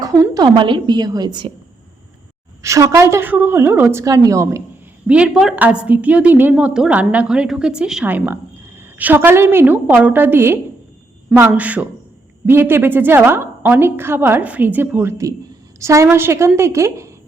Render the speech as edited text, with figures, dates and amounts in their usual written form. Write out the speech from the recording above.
এখন তমালের বিয়ে হয়েছে। সকালটা শুরু হলো রোজকার নিয়মে। বিয়ের পর আজ দ্বিতীয় দিনের মতো রান্নাঘরে ঢুকেছে সাইমা। সকালের মেনু পরোটা দিয়ে মাংস। বিয়েতে বেঁচে যাওয়া অনেক খাবার ফ্রিজে ভর্তি। সাইমা সেখান থেকে।